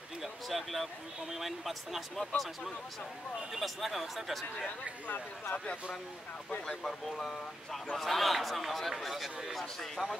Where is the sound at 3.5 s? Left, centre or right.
Centre.